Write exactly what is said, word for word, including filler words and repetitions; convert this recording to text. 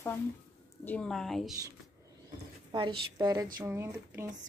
Demais. Para a espera de um lindo príncipe.